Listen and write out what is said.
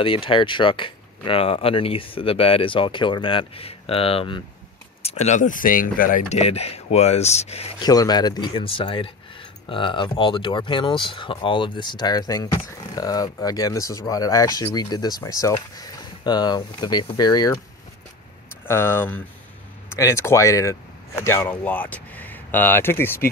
The entire truck underneath the bed is all KillerMatt. Another thing that I did was killer matted the inside of all the door panels, all of this entire thing. Again, this was rotted. I actually redid this myself with the vapor barrier. And it's quieted it down a lot. I took these